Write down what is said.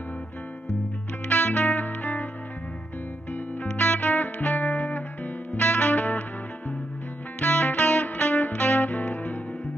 (no speech)